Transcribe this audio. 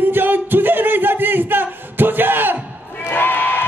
छु जय रोहित। थुजे।